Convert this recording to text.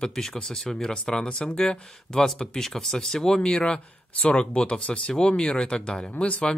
Подписчиков со всего мира стран СНГ, 20 подписчиков со всего мира, 40 ботов со всего мира и так далее. Мы с вами